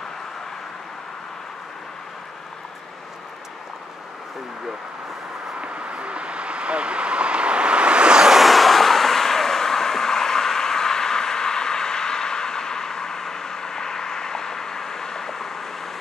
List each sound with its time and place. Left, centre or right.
5.6 s vehicle: right
8.3 s vehicle: centre